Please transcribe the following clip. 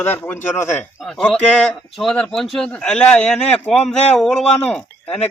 6500 નો છે. ઓકે. 6500 ને? એટલે એને કોમ છે ઓળવાનું એને.